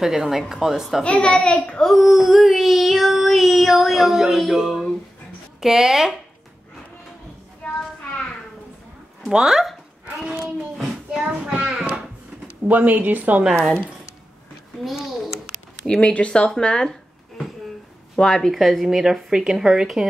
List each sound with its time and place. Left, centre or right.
0.0 s speech: centre
1.0 s speech: left
1.8 s child singing: centre
5.6 s speech: centre
7.6 s a sound: left
9.3 s speech: centre
10.3 s a sound: centre
11.1 s a sound: right
12.6 s speech: right
14.8 s a sound: centre
16.0 s speech: left
18.1 s speech: centre
18.5 s child singing: centre